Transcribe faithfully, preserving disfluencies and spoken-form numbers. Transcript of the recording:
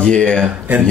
Yeah. And